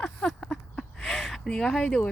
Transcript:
อันนี้ก็ให้ดู